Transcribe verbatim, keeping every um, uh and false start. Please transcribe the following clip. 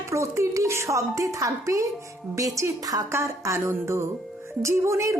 প্রতিটি শব্দে থাকবে বেঁচে থাকার আনন্দ, জীবনের।